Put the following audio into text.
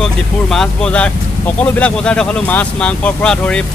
ডিফুৰ মাছ বজাৰ, সকলোবিলাক বজাৰ দেখালোঁ, মাছ মাংসৰ পৰা ধৰি।